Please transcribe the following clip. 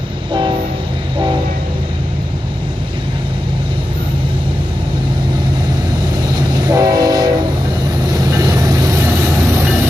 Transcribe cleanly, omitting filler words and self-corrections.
(no speech)